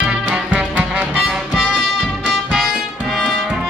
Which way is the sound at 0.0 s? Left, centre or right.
Centre.